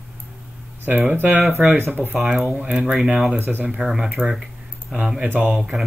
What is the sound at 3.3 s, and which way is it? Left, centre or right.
Speech, right.